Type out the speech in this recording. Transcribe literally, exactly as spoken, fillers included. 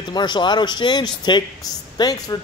The Marshall Auto Exchange takes thanks for.